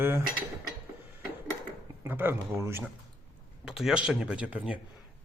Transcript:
Na pewno było luźne. Bo to jeszcze nie będzie pewnie.